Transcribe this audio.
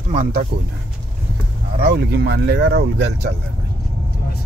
मानता कोई ना, राहुल की मान लेगा, राहुल गैल चल रहा है भाई।